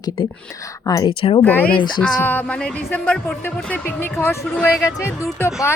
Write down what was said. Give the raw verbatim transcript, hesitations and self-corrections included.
খেতে। আর এছাড়াও বড়রা এসেছে। মানে ডিসেম্বর পড়তে পড়তে পিকনিক খাওয়া শুরু হয়ে গেছে। দুটো বাস।